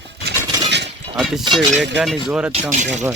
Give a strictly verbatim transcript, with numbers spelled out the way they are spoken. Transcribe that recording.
अतिशय वेगाने जोरात काम चालू आहे.